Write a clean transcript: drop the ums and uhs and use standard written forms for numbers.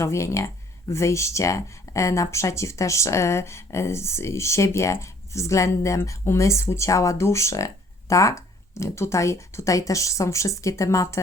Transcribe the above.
Wyjście naprzeciw też siebie względem umysłu, ciała, duszy, tak? Tutaj też są wszystkie tematy.